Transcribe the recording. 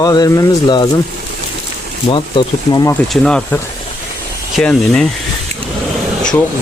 Hava vermemiz lazım. Bantla tutmamak için artık kendini çok.